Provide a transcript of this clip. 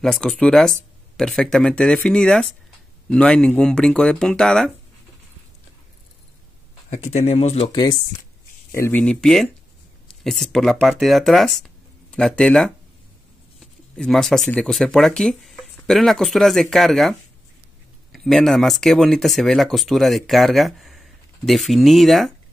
Las costuras perfectamente definidas, no hay ningún brinco de puntada. Aquí tenemos lo que es el vinipiel. Este es por la parte de atrás. La tela es más fácil de coser por aquí, pero en las costuras de carga, vean nada más qué bonita se ve la costura de carga definida.